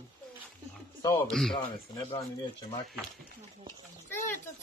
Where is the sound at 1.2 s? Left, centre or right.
Centre.